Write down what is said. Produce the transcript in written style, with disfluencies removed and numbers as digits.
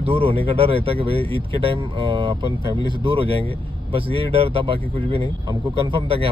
दूर होने का डर रहता कि भाई ईद के टाइम अपन फैमिली से दूर हो जाएंगे, बस यही डर था, बाकी कुछ भी नहीं। हमको कंफर्म था कि।